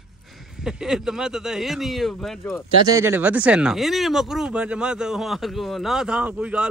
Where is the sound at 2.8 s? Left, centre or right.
Centre.